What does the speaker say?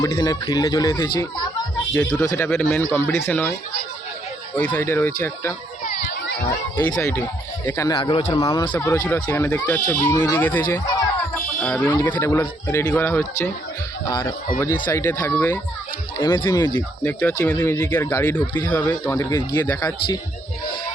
কম্পিটিশনের ফিল্ডে চলে এসেছি, যে দুটো সেট আপের মেন কম্পিটিশন হয়। ওই সাইডে রয়েছে একটা, আর এই সাইডে এখানে আগের বছর মা মনসা পড়েছিল, সেখানে দেখতে পাচ্ছ বি মিউজিক এসেছে। আর বি মিউজিকের সেটআপগুলো রেডি করা হচ্ছে। আর অপোজিট সাইডে থাকবে এমএসসি মিউজিক। দেখতে পাচ্ছি এমএসসি মিউজিকের গাড়ি ঢুকতে হবে, তোমাদেরকে গিয়ে দেখাচ্ছি।